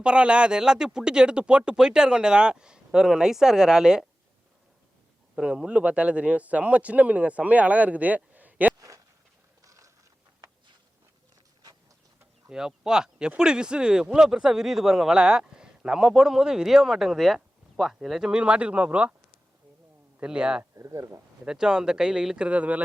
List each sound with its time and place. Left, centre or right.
0.0 s speech: centre
5.4 s speech: centre
9.6 s a sound: right
12.5 s speech: centre
18.3 s speech: centre
20.2 s speech: centre
20.7 s speech: right
21.4 s speech: centre